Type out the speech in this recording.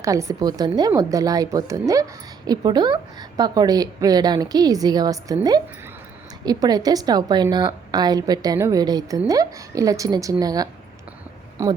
కలిసిపోతుంది, ముద్దలా అయిపోతుంది. ఇప్పుడు పకోడీ వేయడానికి ఈజీగా వస్తుంది. ఇప్పుడైతే స్టవ్ పైన ఆయిల్ పెట్టాను, వేడవుతుంది. ఇలా చిన్న చిన్నగా.